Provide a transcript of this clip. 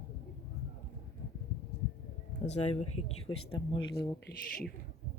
Зайвих якихось там, можливо, кліщів.